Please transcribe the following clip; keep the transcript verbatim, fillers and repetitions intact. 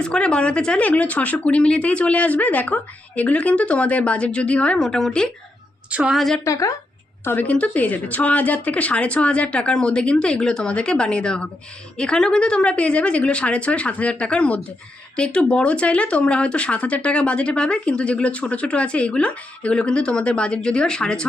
করে বানাতে চাইলে এগুলো ছশো কুড়ি মিলিতেই চলে আসবে। দেখো, এগুলো কিন্তু তোমাদের বাজেট যদি হয় মোটামুটি ছ হাজার টাকা, তবে কিন্তু পেয়ে যাবে। ছ হাজার থেকে সাড়ে ছ হাজার টাকার মধ্যে কিন্তু এগুলো তোমাদেরকে বানিয়ে দেওয়া হবে। এখানেও কিন্তু তোমরা পেয়ে যাবে যেগুলো সাড়ে ছয় সাত হাজার টাকার মধ্যে। তো একটু বড় চাইলে তোমরা হয়তো সাত হাজার টাকা বাজেটে পাবে, কিন্তু যেগুলো ছোটো ছোটো আছে এগুলো এগুলো কিন্তু তোমাদের বাজেট যদি হয় সাড়ে ছ।